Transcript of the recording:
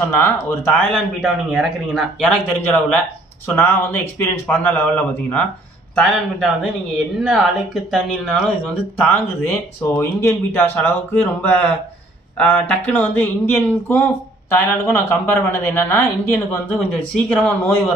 சொன்னால் ஒரு தாய்லாந்து பீட்டாவை நீங்கள் இறக்குறீங்கன்னா எனக்கு தெரிஞ்ச அளவில், ஸோ நான் வந்து எக்ஸ்பீரியன்ஸ் பண்ண லெவலில் பார்த்தீங்கன்னா தாய்லாந்து பீட்டா வந்து நீங்கள் என்ன அழுக்கு தண்ணினாலும் இது வந்து தாங்குது. So Indian betas அளவுக்கு ரொம்ப டக்குன்னு வந்து இந்தியனுக்கும் தாய்லாந்துக்கும் நான் கம்பேர் பண்ணது என்னென்னா, இந்தியனுக்கு வந்து கொஞ்சம் சீக்கிரமாக நோய்.